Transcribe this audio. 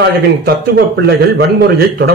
நாயகின் தத்துவ பிள்ளைகள் வன்முறையை.